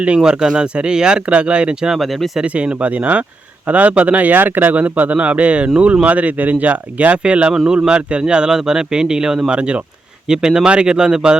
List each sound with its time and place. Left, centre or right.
0.2 s speech: right
0.5 s speech: right
1.3 s speech: right
6.1 s speech: right
7.3 s speech: right
8.4 s speech: centre
9.5 s speech: right
10.2 s speech: right